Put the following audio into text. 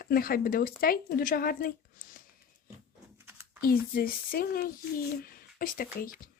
Нехай буде ось цей, дуже гарний. І з синьої ось такий.